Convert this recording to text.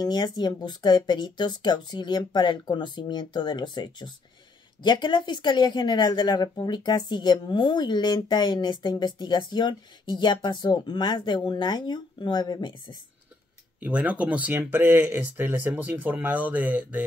Líneas y en busca de peritos que auxilien para el conocimiento de los hechos, ya que la Fiscalía General de la República sigue muy lenta en esta investigación y ya pasó más de un año, 9 meses. Y bueno, como siempre, les hemos informado de